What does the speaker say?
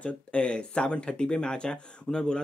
है, 7:30 पे मैच है। उन्होंने बोला।